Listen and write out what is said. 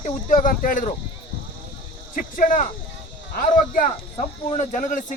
ಉದ್ಯೋಗ ಅಂತ ಹೇಳಿದ್ರು. ಶಿಕ್ಷಣ, ಆರೋಗ್ಯ ಸಂಪೂರ್ಣ ಜನಗಳಿಗೆ.